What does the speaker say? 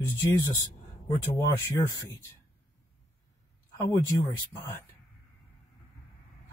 If Jesus were to wash your feet, how would you respond?